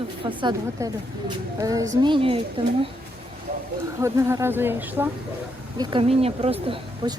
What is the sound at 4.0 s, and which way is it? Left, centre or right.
A woman's voice, centre.